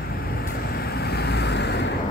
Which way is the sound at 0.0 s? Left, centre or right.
Left.